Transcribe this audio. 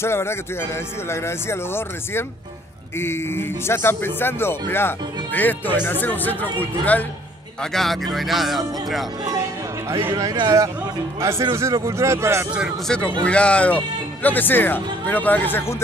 Yo la verdad que estoy agradecido, le agradecí a los dos recién y ya están pensando, mirá, de esto, en hacer un centro cultural acá, que no hay nada, mostrá, ahí que no hay nada, hacer un centro cultural para hacer un centro jubilado, lo que sea, pero para que se junte.